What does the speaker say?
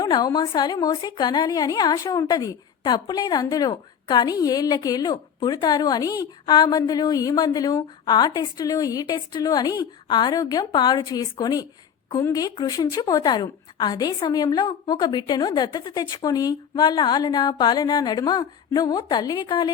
నవమాసాలు మోసి కనాలి అని ఆశ ఉంటది, తప్పులేదు అందులో. కానీ ఏళ్లకేళ్ళు పుడతారు అని ఆ మందులు ఈ మందులు, ఆ టెస్టులు ఈ టెస్టులు అని ఆరోగ్యం పాడు చేసుకొని కుంగి కృషించిపోతారు. అదే సమయంలో ఒక బిడ్డను దత్తత తెచ్చుకొని వాళ్ళ ఆలన పాలన నడుమ నువ్వు తల్లివి కాలే.